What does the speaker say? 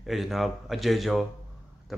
اے جناب اجے جاؤ۔ تے